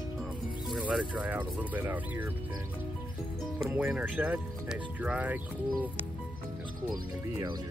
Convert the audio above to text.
We're gonna let it dry out a little bit out here, but then put them away in our shed. Nice, dry, cool, as cool as it can be out here.